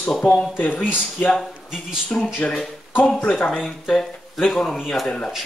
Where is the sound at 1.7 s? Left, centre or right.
Centre.